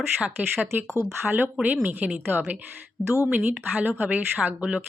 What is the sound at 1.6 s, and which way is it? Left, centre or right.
Speech, right.